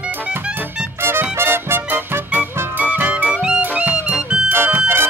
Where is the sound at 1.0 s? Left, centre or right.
Right.